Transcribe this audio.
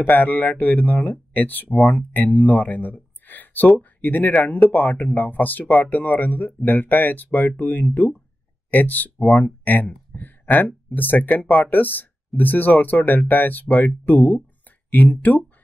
പാരലായിട്ട് വരുന്നതാണ് H1n എന്ന് പറയുന്നത്. സോ ഇതിന് രണ്ട് പാർട്ട് ഉണ്ടാവും. ഫസ്റ്റ് പാർട്ട് എന്ന് പറയുന്നത് delta H by 2 into H1n, and the second part is this is also delta H by 2 into